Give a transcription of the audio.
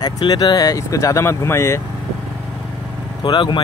Accelerator है, इसको ज़्यादा मत घुमाइए, थोड़ा घुमाइए।